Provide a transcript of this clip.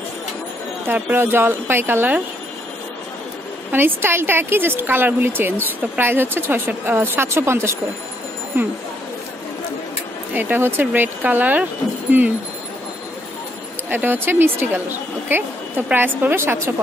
তারপরে জলপাই কালার, মানে স্টাইলটা একই, জাস্ট কালারগুলি চেঞ্জ। তো প্রাইস হচ্ছে 750 করে। এটা হচ্ছে রেড কালার। এটা হচ্ছে মিষ্টি কালার। ওকে, তো প্রাইস পড়বে 750।